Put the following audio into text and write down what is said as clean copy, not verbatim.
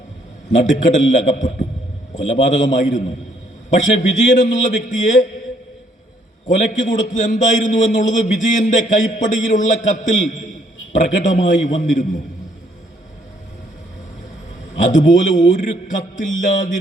നടുക്കടലിൽ അകപ്പെട്ടു. കൊലപാതകമായിരുന്നു. പക്ഷെ വിജയൻ എന്നുള്ള വ്യക്തിയെ കൊലയ്ക്ക് കൊടുത്തത് എന്തായിരുന്നു എന്നുള്ളത് വിജയന്റെ കൈപ്പടിയിലുള്ള കത്തിൽ പ്രകടമായി വന്നിരുന്നു. അതുപോലെ ഒരു കത്തില്ലാതിരുന്ന.